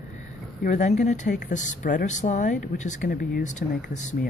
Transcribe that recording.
You are then going to take the spreader slide, which is going to be used to make the smear.